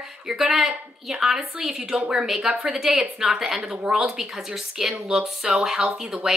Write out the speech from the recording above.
You're gonna, you know, honestly, if you don't wear makeup for the day, it's not the end of the world because your skin looks so healthy the way